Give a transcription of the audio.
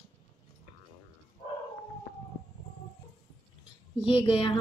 ये गया।